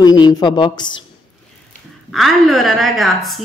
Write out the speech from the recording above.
In info box. Allora ragazzi,